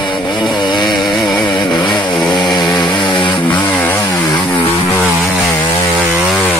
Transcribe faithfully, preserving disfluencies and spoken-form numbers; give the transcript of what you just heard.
(no speech)